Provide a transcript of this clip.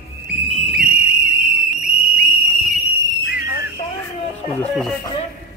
Scuze, scuze.